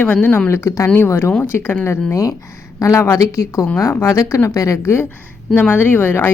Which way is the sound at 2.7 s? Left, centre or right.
Left.